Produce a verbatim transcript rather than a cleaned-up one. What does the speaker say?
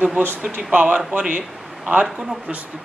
বস্তুটি পাওয়ার পরে আর কোনো প্রস্তুতি।